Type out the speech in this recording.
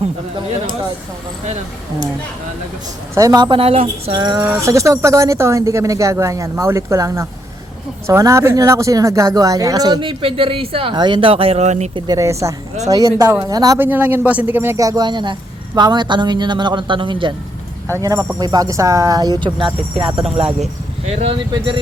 Ramdam ko yun kahit isang kamay. Ayan o. Ah. So yun mga panalo, sa gusto magpagawa nito, hindi kami nagagawa niyan. Maulit ko lang, no. So hanapin niyo lang kung sino naggagawa niya kasi Kay Ronnie Federiza. Oh, yun daw kay Ronnie Pedereza. So yun daw. Hanapin niyo lang yun, boss. Hindi kami naggagawa niyan, ha. Baka mamaya tanungin niyo naman ako ng tanungin dyan. Alam niyo naman pag may bago sa YouTube natin, tinatanong lagi. Kay Ronnie Federiza.